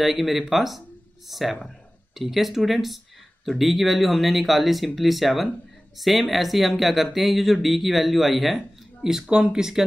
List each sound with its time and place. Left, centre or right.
0.0 s speech: centre
9.3 s speech: centre